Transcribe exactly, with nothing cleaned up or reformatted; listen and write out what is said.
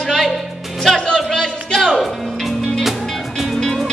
Right? Touch those rights, let's go!